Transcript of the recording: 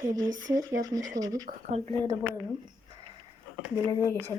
Hediyesi yapmış olduk. Kalpleri de boyadım. Belediye geçelim.